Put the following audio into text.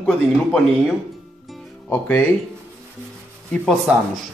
Bocadinho no paninho, ok? E passamos.